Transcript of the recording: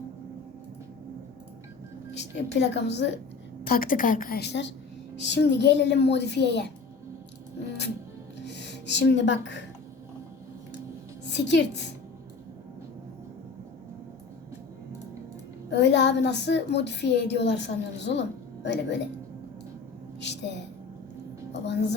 İşte plakamızı taktık arkadaşlar. Şimdi gelelim modifiyeye. Şimdi bak. Skirt. Öyle abi, nasıl modifiye ediyorlar sanıyorsunuz oğlum? Öyle böyle. İşte babanız.